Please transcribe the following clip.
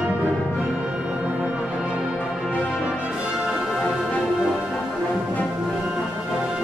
(no speech)